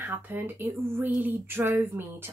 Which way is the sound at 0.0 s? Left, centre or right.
Right.